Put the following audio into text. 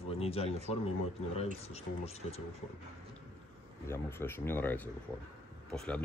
В неидеальной форме, ему это не нравится. Что вы можете сказать о его форме? Я могу сказать, что мне нравится его форма. После одной